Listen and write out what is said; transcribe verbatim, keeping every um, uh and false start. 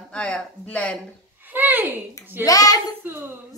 Aya, blend. Hey, Blend. Jesus.